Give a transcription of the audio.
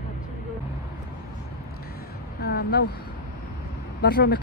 Мынау Боржоми.